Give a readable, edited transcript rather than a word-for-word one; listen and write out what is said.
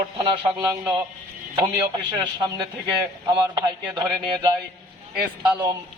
থানা সংলগ্ন ভূমি অফিসের সামনে থেকে আমার ভাইকে ধরে নিয়ে যায় এস আলম।